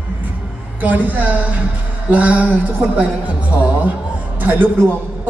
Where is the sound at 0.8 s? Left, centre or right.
Right.